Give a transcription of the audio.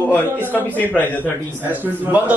इसका भी same price है 13।